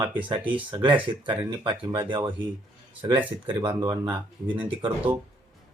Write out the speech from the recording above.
माफीसाठी सगळ्या शेतकऱ्यांनी पाठिंबा द्यावा ही सगळ्या शेतकरी बांधवांना विनंती करतो.